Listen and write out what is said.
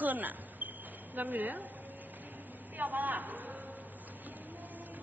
ขึ้นอ่ะ ดำอยู่แล้ว เปรี้ยวปะล่ะ